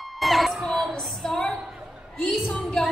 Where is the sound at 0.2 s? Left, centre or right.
Centre.